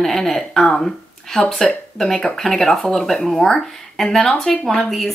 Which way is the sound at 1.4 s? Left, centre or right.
Left.